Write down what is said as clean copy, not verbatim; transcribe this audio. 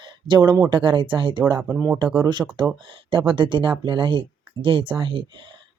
जेवढं मोठं करायचं आहे तेवढं आपण मोठं करू शकतो. त्या पद्धतीने आपल्याला हे घ्यायचं आहे.